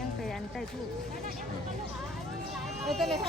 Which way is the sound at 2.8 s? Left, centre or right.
Centre.